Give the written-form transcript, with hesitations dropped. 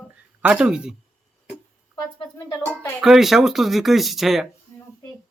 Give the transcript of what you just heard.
आठव किती. 5-5 मिनिटाला उठायला. कळीशा उचतो ती कळीशी छाया. मग ते.